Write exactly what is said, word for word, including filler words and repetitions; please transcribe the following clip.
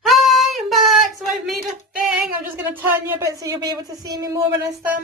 Hi, I'm back. So I've made a thing. I'm just going to turn you a bit so you'll be able to see me more when I stand.